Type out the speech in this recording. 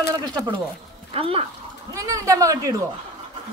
നിനക്ക് ഇഷ്ടപ്പെടുവോ? അമ്മ. നിന്നെ നിന്റെ അമ്മ കെട്ടിയിടുവോ?